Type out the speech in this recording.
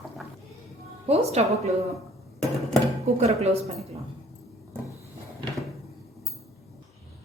இப்போது குக்கரை க்ளோஸ் பண்ணிக்கலாம்.